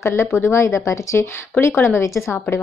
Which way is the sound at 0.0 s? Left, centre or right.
Left.